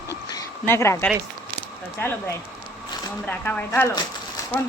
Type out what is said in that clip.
નખરા કરીશ. તો ચાલો ભાઈ, મમરા ખાવાય તો હાલો. કોણ?